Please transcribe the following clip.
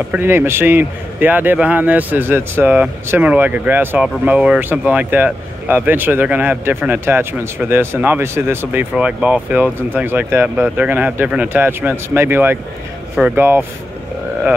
A pretty neat machine. The idea behind this is it's similar to like a grasshopper mower or something like that. Eventually they're going to have different attachments for this, and obviously this will be for like ball fields and things like that, but they're going to have different attachments, maybe like for a golf.